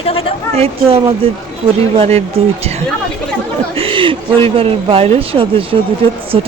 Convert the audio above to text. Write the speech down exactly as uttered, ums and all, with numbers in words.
এই তো আমাদের পরিবারের দুইটা, পরিবারের বাইরের সদস্য দুটো ছোট।